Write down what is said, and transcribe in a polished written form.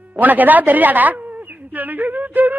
உனக்கு ஏதாவது தெரியாடா? எனக்கு எதுவும்.